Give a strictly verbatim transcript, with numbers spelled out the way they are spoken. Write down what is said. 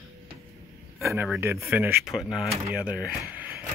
I never did finish putting on the other.